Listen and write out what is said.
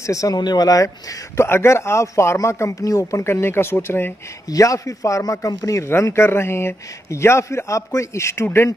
Session होने वाला है। तो अगर आप pharma company open करने का सोच रहे हैं या फिर pharma company run कर रहे हैं या फिर आप कोई स्टूडेंट।